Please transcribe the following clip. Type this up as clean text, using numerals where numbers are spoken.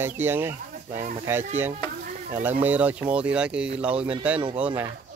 ជាងបាទមួយខែជាងឥឡូវមេរកឈ្មោះទៀតហើយគឺលយមែនតើបងប្អូនបាទ។